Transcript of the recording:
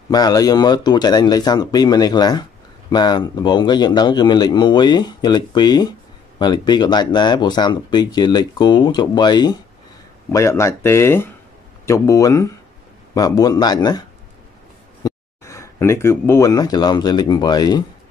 បាទឥឡូវយើងមើលតួចែកដាច់លេខ32មានន័យខ្លះបាទដំបូងគេយើងដឹងគឺមានលេខ1យកលេខ2បាទលេខ2ក៏ដាច់ដែរព្រោះ32ជាលេខគូចុះ3 3អត់ដាច់ទេចុះ4បាទ4ដាច់ណានេះគឺ4ណាច្រឡំស្អីលេខ8។